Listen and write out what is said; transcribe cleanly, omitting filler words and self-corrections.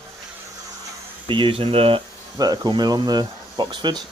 Be using the vertical mill on the Boxford.